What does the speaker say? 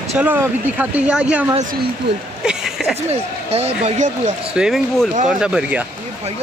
चलो अभी दिखाते हैं, आ गया हमारा स्विमिंग पूल। सच में है, भर गया पूरा स्विमिंग पूल। कौन सा भर गया? ये भर गया।